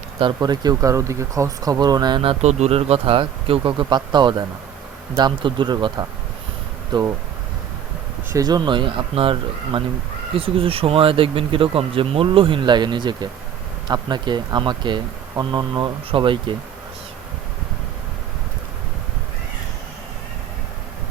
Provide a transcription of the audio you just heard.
তারপরে কেউ কারো দিকে খোঁজ খবরও নেয় না তো দূরের কথা, কেউ কাউকে পাত্তাও দেয় না, দাম তো দূরের কথা। তো সেজন্যই আপনার মানে কিছু কিছু সময় দেখবেন কীরকম যে মূল্যহীন লাগে নিজেকে, আপনাকে, আমাকে, অন্য অন্য সবাইকে।